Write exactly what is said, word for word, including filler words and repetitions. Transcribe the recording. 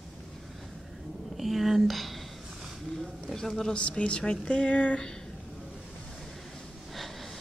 And there's a little space right there.